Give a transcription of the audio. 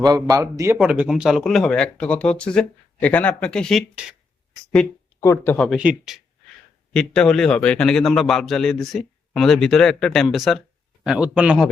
Bulb দিয়ে পরে vacuum চালু করলে হবে। একটা কথা হচ্ছে যে এখানে আপনাকে হিট করতে হবে, হিটটা হলেই হবে। এখানে কিন্তু আমরা বাল্ব জ্বালিয়ে দিছি, আমাদের ভিতরে একটা টেম্পারেচার উৎপন্ন হবে।